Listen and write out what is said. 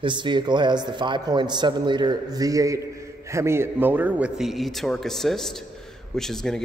This vehicle has the 5.7 liter V8 Hemi motor with the eTorque assist, which is going to